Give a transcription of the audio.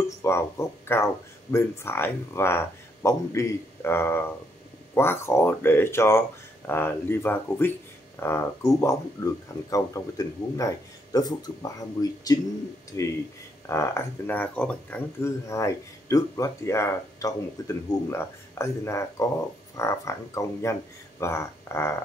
Vào góc cao bên phải và bóng đi quá khó để cho Livakovic cứu bóng được thành công trong cái tình huống này. Tới phút thứ 39 thì Argentina có bàn thắng thứ hai trước Croatia trong một cái tình huống là Argentina có pha phản công nhanh và.